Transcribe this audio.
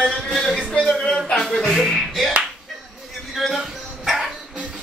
इसको इधर करो, टांग को इधर करो, इसको इधर।